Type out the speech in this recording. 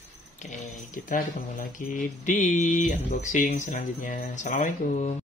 Oke, kita ketemu lagi di unboxing selanjutnya. Assalamualaikum.